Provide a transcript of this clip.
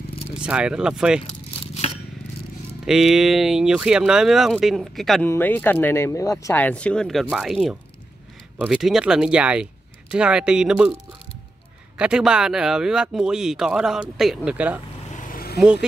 Xài rất là phê. Thì nhiều khi em nói mấy bác không tin, cái cần, mấy cái cần này này mấy bác xài sướng hơn cần bãi nhiều. Bởi vì thứ nhất là nó dài, thứ hai ti nó bự, cái thứ ba là mấy bác mua cái gì có đó, tiện được cái đó. Mua cái.